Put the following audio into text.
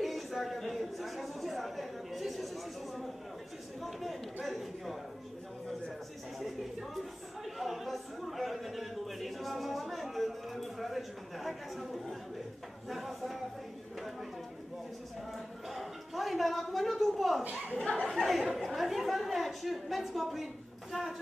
Capito? Sì, sì, sì, va bene. Vedi, signora, ci vediamo stasera. Sì, sì, sì, sì. Allora, vi assicuro che se va malamente, non mi farà 20 anni. Poi mi raccomando tu poi. Sì, ma ti fai mezzo coppi. Ciao, ciao.